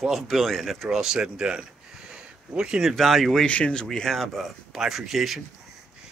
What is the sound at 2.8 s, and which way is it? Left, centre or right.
Speech, centre.